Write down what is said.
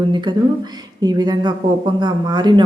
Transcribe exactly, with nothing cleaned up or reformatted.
ఉంది కదా. ఈ విధంగా కోపంగా మారిన.